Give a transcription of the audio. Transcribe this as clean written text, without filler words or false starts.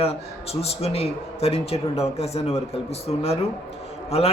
చూసుకుని తరించేటువంటి అవకాశాన్ని వారు కల్పిస్తూ ఉన్నారు. అలా.